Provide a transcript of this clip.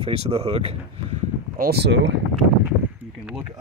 Face of the hook. Also, you can look